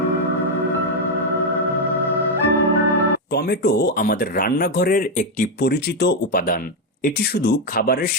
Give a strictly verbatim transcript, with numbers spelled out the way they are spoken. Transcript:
Tomato আমাদের রান্নাঘরের একটি পরিচিত উপাদান। এটি শুধু খাবারের।